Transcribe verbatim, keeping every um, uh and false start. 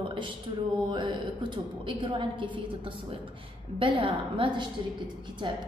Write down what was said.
اشتروا كتب واقروا عن كيفية التسويق، بلا ما تشتري كتاب.